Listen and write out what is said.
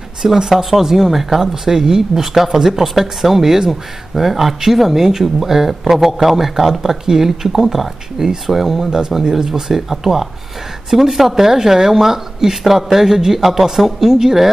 Se lançar sozinho no mercado, você ir buscar, fazer prospecção mesmo, né, ativamente provocar o mercado para que ele te contrate. Isso é uma das maneiras de você atuar. Segunda estratégia é uma estratégia de atuação indireta.